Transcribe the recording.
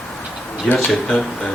Gerçekten.